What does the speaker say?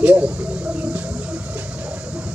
Yeah.